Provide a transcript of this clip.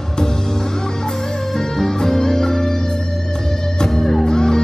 (no speech)